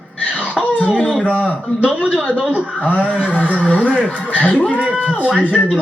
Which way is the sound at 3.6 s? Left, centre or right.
Left.